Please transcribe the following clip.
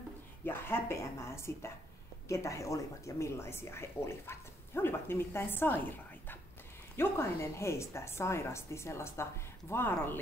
Ja häpeämään sitä, ketä he olivat ja millaisia he olivat. He olivat nimittäin sairaita. Jokainen heistä sairasti sellaista vaarallista.